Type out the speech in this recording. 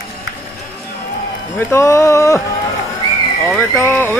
おめでとう。おめでとう。